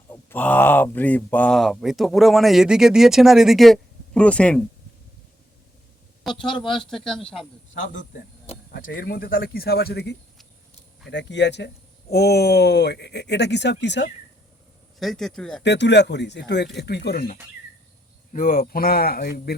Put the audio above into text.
বাপ রে বাপ, এ তো পুরো মানে এদিকে দিয়েছেন আর এদিকে পুরো সেন্ট। বছর বয়স থেকে আমি সাপ ধরছি। সাপ ধরতেন। আচ্ছা, এর মধ্যে তাহলে কি সাপ আছে দেখি? এটা কি আছে? ও, এটা কি সাপ? কি সাপ? সেই তেঁতুলিয়া। তেঁতুলিয়া খরিস। একটু একটু ই করুন না, ফোনা বের।